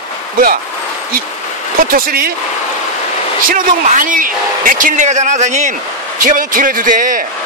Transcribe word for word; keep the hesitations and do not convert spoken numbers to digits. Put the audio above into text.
뭐야, 이 포토 쓰리 신호등 많이 맥히는 데 가잖아, 사장님. 기가 막혀 들어도 돼.